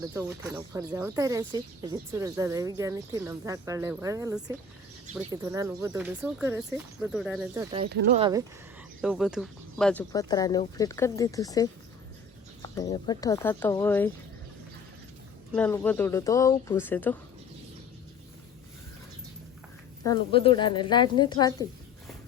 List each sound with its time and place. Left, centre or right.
0.1 s speech: centre
7.8 s speech: right
8.2 s speech: centre
15.5 s speech: centre
20.3 s speech: centre